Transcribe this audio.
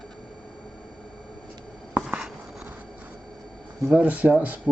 Wersja z